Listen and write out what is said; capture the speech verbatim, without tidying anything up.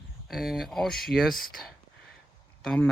Oś jest tam.